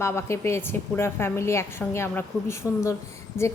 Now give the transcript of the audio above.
বাবাকে পেয়েছে, পুরো ফ্যামিলি একসঙ্গে আমরা খুবই সুন্দর যে।